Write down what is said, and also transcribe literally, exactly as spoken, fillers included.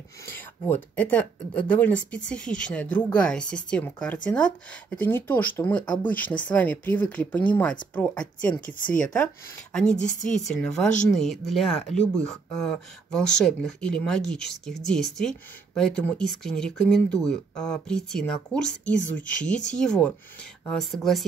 Вот, это довольно специфичная другая система координат. Это не то, что мы обычно с вами привыкли понимать про оттенки цвета. Они действительно важны для любых э, волшебных или магических действий. Поэтому искренне рекомендую э, прийти на курс, изучить его. Э, согласитесь,